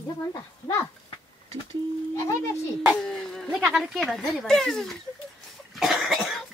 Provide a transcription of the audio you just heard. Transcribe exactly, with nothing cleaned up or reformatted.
ल। ल काकाले के भन्छ नि भन्छ।